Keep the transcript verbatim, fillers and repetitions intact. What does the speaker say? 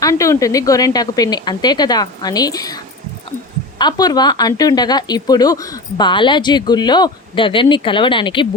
అంటూ ఉంటుంది గోరెంటాకు పిన్ని. అంతే కదా అని అపూర్వ అంటుండగా ఇప్పుడు బాలాజీ గుళ్ళో గగన్ని కలవడానికి.